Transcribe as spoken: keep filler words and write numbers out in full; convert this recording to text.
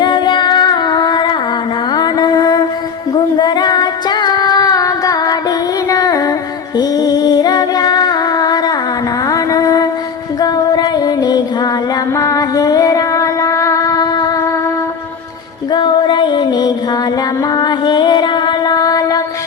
हिरव्या रानान घुंगराच्या गाडीन, हिरव्या रानान गौराई निघाल्या माहेराला, गौराई निघाल्या माहेराला. लक्ष.